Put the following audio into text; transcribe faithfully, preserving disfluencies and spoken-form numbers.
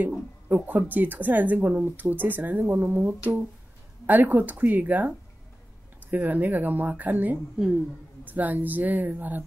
Uko byitwa, sinari nzi ngo ni Umututsi, sinari nzi ngo ni Umuhutu, ariko twiga twigaga nigaga mu wa kane, Mm. turangije.